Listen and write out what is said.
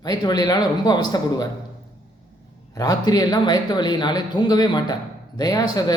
வயிற்று வலியினால் ரொம்ப அவஸ்தைப்படுவார். ராத்திரியெல்லாம் வயிற்று வலியினாலே தூங்கவே மாட்டார். தயாசத.